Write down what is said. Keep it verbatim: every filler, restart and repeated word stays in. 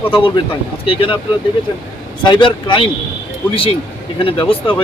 কথা বলবে তাই। আজকে এখানে আপনারা দেখেছেন, cyber crime policing এখানে ব্যবস্থা হয়ে।